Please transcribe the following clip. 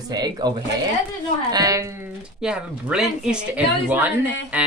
Egg over here. And yeah, have a brilliant Easter, everyone.